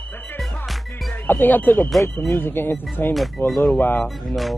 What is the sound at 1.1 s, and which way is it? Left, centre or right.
Speech, left.